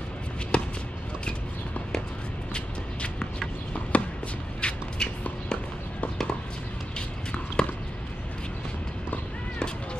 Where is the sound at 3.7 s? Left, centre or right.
Left.